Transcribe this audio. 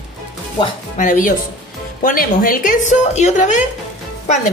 ¡Buah! Maravilloso. Ponemos el queso y otra vez pan de